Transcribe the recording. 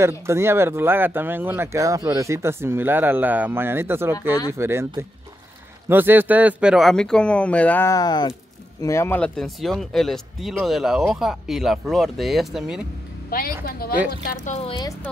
Tenía verdolaga también, una que da una florecita similar a la mañanita, solo que es diferente. No sé ustedes, pero a mí como me llama la atención el estilo de la hoja y la flor de este, miren. Vaya, y cuando va a botar todo esto.